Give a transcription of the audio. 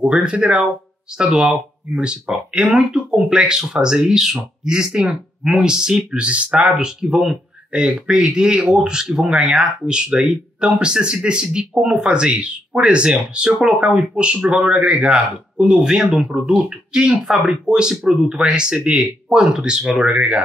Governo federal, estadual e municipal. É muito complexo fazer isso. Existem municípios, estados que vão perder, outros que vão ganhar com isso daí. Então precisa se decidir como fazer isso. Por exemplo, se eu colocar um imposto sobre o valor agregado, quando eu vendo um produto, quem fabricou esse produto vai receber quanto desse valor agregado?